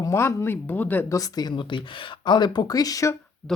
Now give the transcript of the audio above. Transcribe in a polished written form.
Командний буде достигнутий. Але поки що.